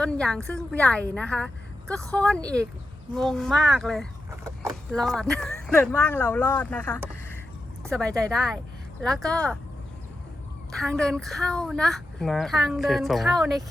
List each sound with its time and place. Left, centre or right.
0.0 s speech: centre
10.7 s speech: centre